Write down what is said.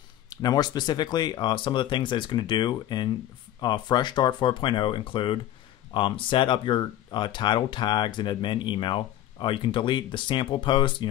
Now, more specifically, some of the things that it's going to do in FreshStart 4.0 include set up your title tags and admin email. You can delete the sample post.